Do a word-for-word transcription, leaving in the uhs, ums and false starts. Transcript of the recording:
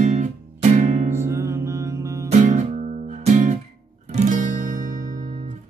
Senang.